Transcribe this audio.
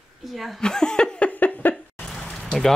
Yeah. I got.